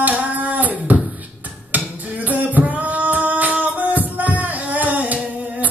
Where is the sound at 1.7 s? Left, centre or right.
Right.